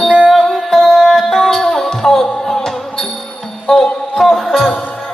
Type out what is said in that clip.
น้ำตาต้องตก อกก็หัก